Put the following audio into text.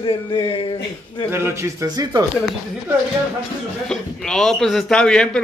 De los chistecitos. De los chistecitos del Día de los Santos Inocentes. No, pues está bien, pero.